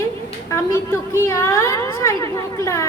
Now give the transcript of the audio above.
আমি তোকে আর ছাড়ব।